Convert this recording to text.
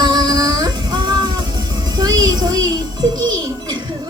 아, 저희 특이.